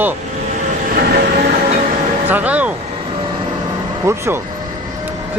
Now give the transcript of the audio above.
작아요. 보십시오.